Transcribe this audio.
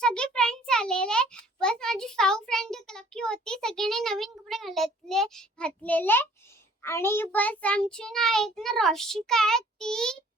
सगळे फ्रेंड्स आलेले. बस माझी साऊ फ्रेंड लकी होती. सगळ्यांनी नवीन कपडे घातलेले. आणि बस आमची ना एक ना रोशिका आहे ती.